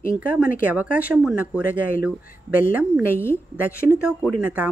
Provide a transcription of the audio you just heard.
ఇంకా మనకి అవకాశం ఉన్న కూరగాయలు, బెల్లం, నెయ్యి, దక్షిణతో కూడిన.